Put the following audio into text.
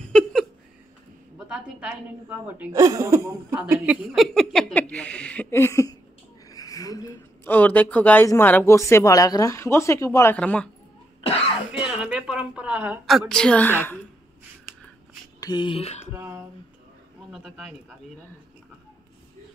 बताती ताई ने कहा बटे बम था धरी थी मैं, क्या धर दिया तूने? और देखो गाइस, म्हारा गोसे बाळा करा, गोसे क्यों बाळा करा माँ? बेरा ना बे, परंपरा है। अच्छा। ठीक। मन्ने तो कहानी का बेरा नहीं का।